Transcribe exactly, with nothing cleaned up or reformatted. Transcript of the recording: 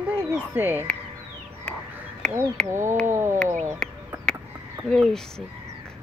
হয়ে গেছে। ওহো। Very sick.